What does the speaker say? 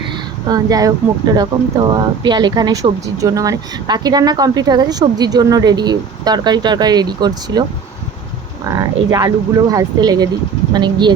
যাই হোক, মুখটা এরকম। তো পিয়াল এখানে সবজির জন্য, মানে বাকি রান্না কমপ্লিট হয়ে গেছে, সবজির জন্য রেডি, তরকারি টরকারি রেডি করছিল। এই যে আলুগুলো ভাজতে লেগে দিই, মানে গিয়ে।